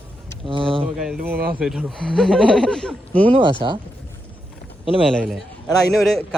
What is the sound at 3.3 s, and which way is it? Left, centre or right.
Speech, centre.